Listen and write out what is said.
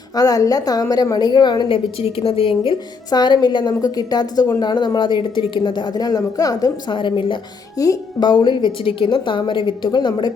അതല്ല, താമര മണികളാണ് ലഭിച്ചിരിക്കുന്നത് എങ്കിൽ സാരമില്ല, നമുക്ക് കിട്ടാത്തത് കൊണ്ടാണ് നമ്മളത് എടുത്തിരിക്കുന്നത്. അതിനാൽ നമുക്ക് അതും സാരമില്ല. ഈ ബൗളിൽ വെച്ചിരിക്കുന്ന താമര വിത്തുകൾ നമ്മുടെ